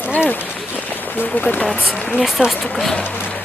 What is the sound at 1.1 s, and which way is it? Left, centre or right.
Speech, left.